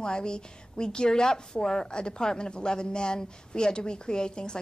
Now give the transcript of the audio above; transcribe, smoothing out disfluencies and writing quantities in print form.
Why we geared up for a department of 11 men. We had to recreate things like